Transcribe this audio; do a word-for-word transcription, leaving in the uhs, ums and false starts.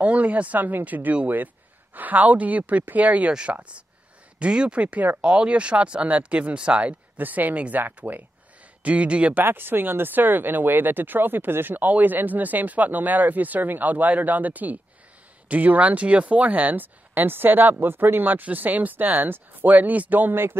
Only has something to do with how do you prepare your shots? Do you prepare all your shots on that given side the same exact way? Do you do your backswing on the serve in a way that the trophy position always ends in the same spot, no matter if you're serving out wide or down the tee? Do you run to your forehands and set up with pretty much the same stance, or at least don't make the